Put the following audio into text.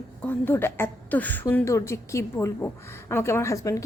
গন্ধটা এত সুন্দর যে কি বলবো। আমাকে আমার হাজব্যান্ড।